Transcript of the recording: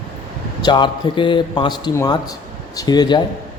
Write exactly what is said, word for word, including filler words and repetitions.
চার থেকে পাঁচটি মাছ ছিঁড়ে যায়।